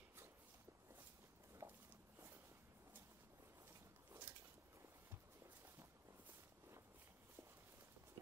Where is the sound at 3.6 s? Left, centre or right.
Right.